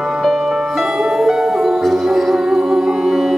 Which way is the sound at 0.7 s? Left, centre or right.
Centre.